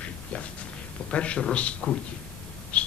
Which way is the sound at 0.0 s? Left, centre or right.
Left.